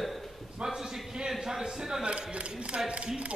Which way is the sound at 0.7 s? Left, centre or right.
Centre.